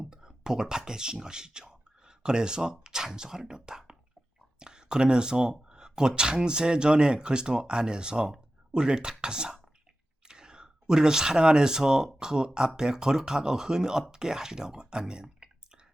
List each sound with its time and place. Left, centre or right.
0.0 s speech: centre